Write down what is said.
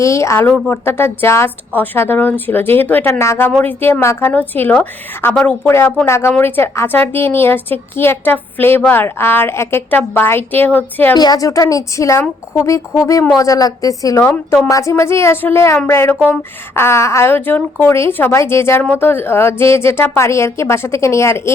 এই আলুর ভর্তাটা জাস্ট অসাধারণ ছিল, যেহেতু এটা নাগামরিচ দিয়ে মাখানো ছিল, আবার উপরে আপু নাগামরিচের আচার দিয়ে নিয়ে আসছে, কি একটা ফ্লেভার। আর এক একটা বাইটে হচ্ছে পেঁয়াজটা নিচ্ছিলাম, খুবই খুবই মজা লাগতেছিল। তো মাঝে মাঝেই আসলে আমরা এরকম আয়োজন করি, সবাই যে যার মতো যে যেটা পারি আর কি বাসা থেকে নিয়ে। আর